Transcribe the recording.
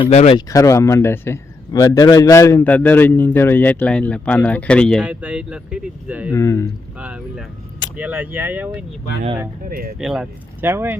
દરરોજ ખરવા માંડે છે. દરરોજ વાળીને તો દરરોજ ની દરરોજ એટલા એટલા પાંદડા ખરી જાય. એટલા ખરી જ જાય. ઓલા પેલા જે આયા હોય ને ઈ પાંદડા ખરે. પેલા ત્યાં હોય.